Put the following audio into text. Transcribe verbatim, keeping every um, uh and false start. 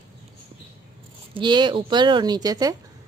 ये ऊपर और नीचे से।